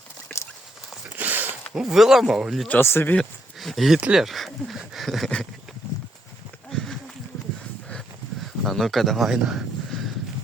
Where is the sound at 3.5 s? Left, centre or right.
Centre.